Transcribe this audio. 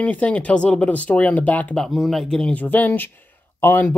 Anything. It tells a little bit of a story on the back about Moon Knight getting his revenge on.